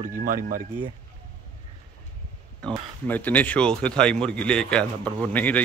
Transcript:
मुर्गी हमारी मर गई है। मैं इतने शौक से थाई मुर्गी लेके आया था, पर वो नहीं रही।